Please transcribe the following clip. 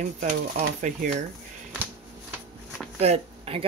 Info off of here. But I